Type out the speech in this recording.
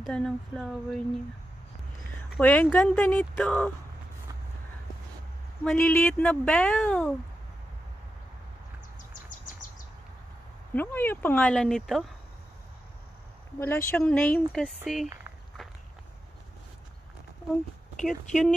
Ganda ng flower niya. Uy, ang ganda nito. Maliliit na bell. Ano nga yung pangalan nito? Wala siyang name kasi. Ang cute, unique.